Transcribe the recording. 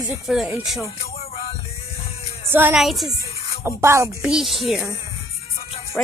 Music for the intro. So Anais is about to be here.